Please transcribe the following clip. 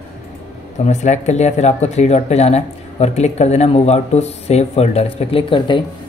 तो हमने सेलेक्ट कर लिया। फिर आपको 3 डॉट पे जाना है और क्लिक कर देना है move out to save folder. इस पर क्लिक करते ही।